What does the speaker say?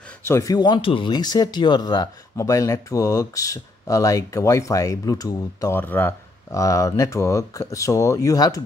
So if you want to reset your mobile networks like Wi-Fi, Bluetooth or network, so you have to